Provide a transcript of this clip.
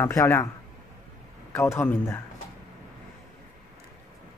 常漂亮，高透明的。